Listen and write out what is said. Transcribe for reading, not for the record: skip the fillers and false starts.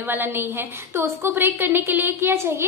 वाला नहीं है। तो उसको ब्रेक करने के लिए क्या चाहिए?